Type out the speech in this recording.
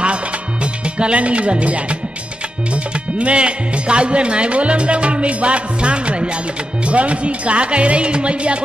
कलंगी बन जाए। मैं काउए नहीं बोलन दूंगी, मेरी बात शान रह जाएगी। कौन सी कहा कह रही मैया।